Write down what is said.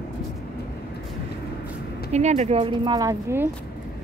Ini ada 25 lagi.